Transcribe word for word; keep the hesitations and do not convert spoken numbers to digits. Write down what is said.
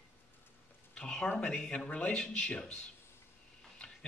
to harmony in relationships.